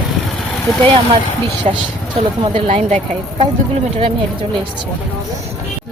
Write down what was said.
এটাই আমার বিশ্বাস। চলো তোমাদের লাইন দেখাই। প্রায় 2 কিলোমিটার আমি হেঁটে চলে এসেছি।